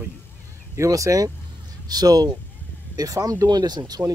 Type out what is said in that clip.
You. You know what I'm saying? So if I'm doing this in 20.